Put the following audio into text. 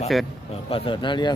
เสริฐ ประเสริฐนาเลี้ยง